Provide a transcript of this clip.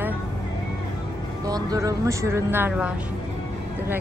Dondurulmuş ürünler var. Direkt.